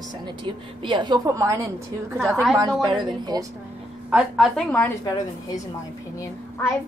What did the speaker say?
Send it to you. But yeah, he'll put mine in too, because I think mine's better than his. I think mine is better than his, in my opinion.